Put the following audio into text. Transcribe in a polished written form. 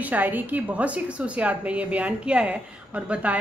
शायरी की बहुत सी खसूसियात में ये बयान किया है और बताया।